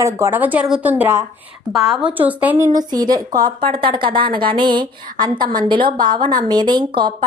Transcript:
గొడవ జరుగుతుందిరా, బావ చూస్తే నిన్ను కోప్పడతాడు కదా అనగానే, అంతమందిలో బావ నా మీద ఏం.